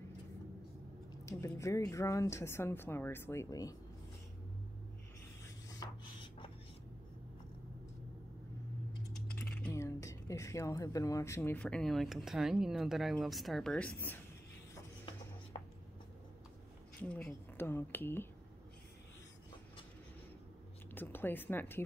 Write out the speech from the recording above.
I've been very drawn to sunflowers lately. And if y'all have been watching me for any length of time, you know that I love starbursts. A little donkey. It's a place not too